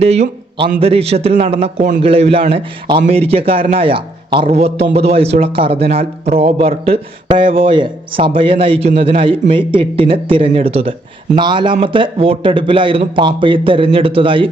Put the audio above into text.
യും അന്തരീക്ഷത്തിൽ നടന്ന കോൺക്ലേവിലാണ് അമേരിക്കക്കാരനായ 69 വയസ്സുള്ള കർദിനാൾ റോബർട്ട് പ്രേവോയെ സഭയെ നയിക്കുന്നതിനായി മെയ് 8-ന് തിരഞ്ഞെടുത്തത്. നാലാമത്തെ വോട്ടെടുപ്പിലായിരുന്നു പാപ്പയെ തെരഞ്ഞെടുത്തതായി.